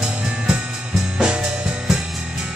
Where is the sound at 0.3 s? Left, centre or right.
Centre.